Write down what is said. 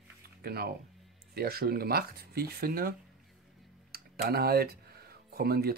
Genau. Sehr schön gemacht, wie ich finde. Dann halt kommen wir